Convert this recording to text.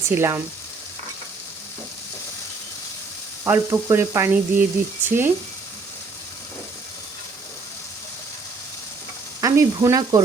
ছিলাম। অল্প করে পানি দিয়ে দিচ্ছি। আমি ভুনা করব।